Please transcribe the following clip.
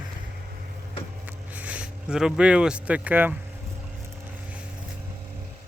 Зробив ось таке.